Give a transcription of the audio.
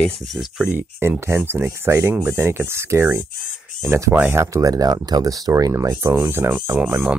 Basis is pretty intense and exciting, but then it gets scary. And that's why I have to let it out and tell this story into my phones. And I want my mom.